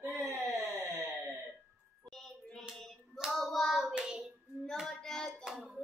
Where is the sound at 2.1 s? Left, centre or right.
Centre.